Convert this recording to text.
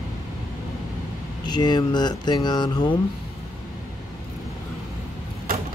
Jam that thing on home.